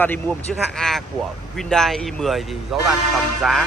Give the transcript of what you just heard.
Ta đi mua một chiếc hạng A của Hyundai i10 thì rõ ràng tầm giá.